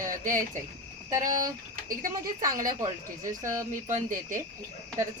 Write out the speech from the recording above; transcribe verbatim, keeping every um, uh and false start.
द्यायचं आहे. तर एकदम म्हणजे चांगल्या क्वालिटी, जसं मी पण देते तर.